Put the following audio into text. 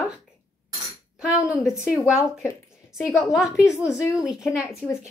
Pile number 2, welcome. So you've got lapis lazuli connected with